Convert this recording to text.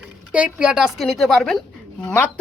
এই পেয়ারটা আজকে নিতে পারবেন মাত্র।